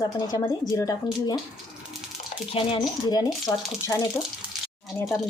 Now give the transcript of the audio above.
आपण याच्यामध्ये जिरं टाकून घेऊया. तिख्याने आणि जिऱ्याने स्वाद खूप छान येतो. आणि आता आपण